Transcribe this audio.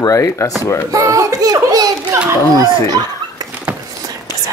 Right? I swear, bro. Let me see.